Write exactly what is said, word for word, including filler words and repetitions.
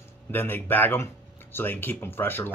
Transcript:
Then they bag them so they can keep them fresher longer.